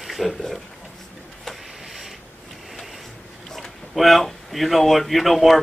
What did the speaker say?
Said that. Well, you know what, you know more.